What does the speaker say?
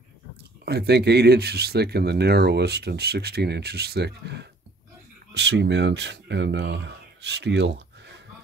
I think 8 inches thick in the narrowest and 16 inches thick cement and steel.